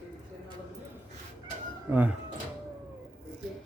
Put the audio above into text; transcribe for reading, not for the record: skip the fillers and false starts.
Ah.